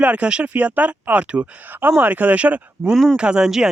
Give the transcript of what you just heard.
Arkadaşlar, fiyatlar artıyor. Ama arkadaşlar, bunun kazancı yani.